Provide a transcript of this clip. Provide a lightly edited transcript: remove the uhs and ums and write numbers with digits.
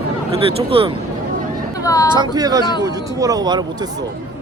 근데 조금 창피해가지고 유튜버라고 말을 못했어.